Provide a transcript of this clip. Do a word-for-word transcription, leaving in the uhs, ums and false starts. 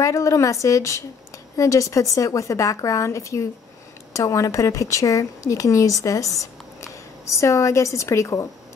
Write a little message, and it just puts it with a background. If you don't want to put a picture, you can use this. So I guess it's pretty cool.